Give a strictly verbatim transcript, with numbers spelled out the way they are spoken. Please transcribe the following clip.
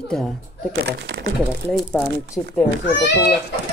Mitä? Tekevät, tekevät leipää nyt sitten ja sieltä tulee.